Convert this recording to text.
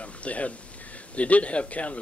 They did have canvas.